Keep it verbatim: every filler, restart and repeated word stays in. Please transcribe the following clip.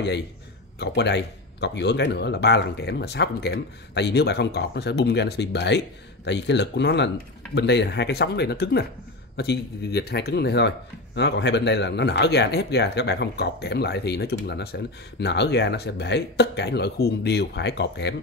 Vậy cột qua đây, cột giữa cái nữa là ba lần kẽm mà sáu cũng kẽm. Tại vì nếu bạn không cột nó sẽ bung ra, nó sẽ bị bể. Tại vì cái lực của nó là bên đây là hai cái sóng đây nó cứng nè, nó chỉ gịch hai cứng này thôi. Nó còn hai bên đây là nó nở ra, nó ép ra. Các bạn không cột kẽm lại thì nói chung là nó sẽ nở ra, nó sẽ bể. Tất cả những loại khuôn đều phải cột kẽm.